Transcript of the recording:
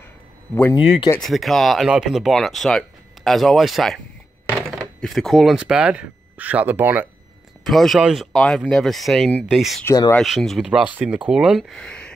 When you get to the car and open the bonnet, so as I always say, if the coolant's bad, shut the bonnet. Peugeots, I have never seen these generations with rust in the coolant.